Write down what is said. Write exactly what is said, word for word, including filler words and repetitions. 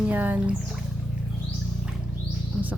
Yan. Ang sa